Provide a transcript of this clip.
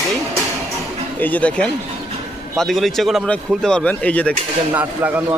এই যে দেখেন পাতিগুলো ইচ্ছা করলে আপনারা খুলতে পারবেন। এই যে দেখেন এখানে নাট লাগানো।